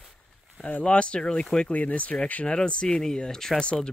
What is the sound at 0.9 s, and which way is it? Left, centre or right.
Speech, left.